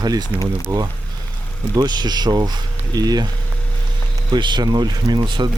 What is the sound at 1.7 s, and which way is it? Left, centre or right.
Speech, right.